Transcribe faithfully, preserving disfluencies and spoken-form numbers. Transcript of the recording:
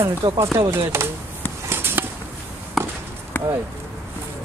또 꽉 잡아줘야지. 어이.